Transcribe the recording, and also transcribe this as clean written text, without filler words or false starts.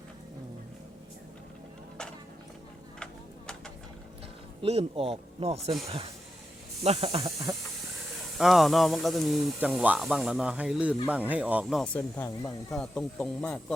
ลื่นออกนอกเส้นทาง อ้าวเนาะมันก็จะมีจังหวะบ้างแล้วเนาะให้ลื่นบ้างให้ออกนอกเส้นทางบ้าง ถ้าตรงๆมากก็